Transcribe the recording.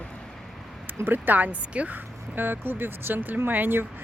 Британських клубів джентльменів.